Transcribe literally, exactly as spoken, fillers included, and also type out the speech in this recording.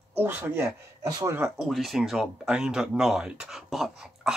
Also, yeah, as far as like all these things are aimed at night, but.